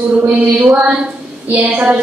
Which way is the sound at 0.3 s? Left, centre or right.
Right.